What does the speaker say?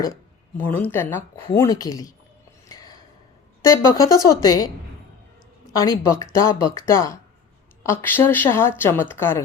म्हणून त्यांना खूण केली. ते बघतच होते आणि बघता बघता अक्षरशः चमत्कार.